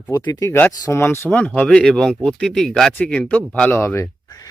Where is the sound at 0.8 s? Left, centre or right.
Left.